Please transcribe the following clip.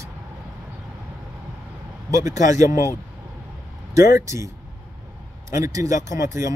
But because your mouth dirty and the things that come out of your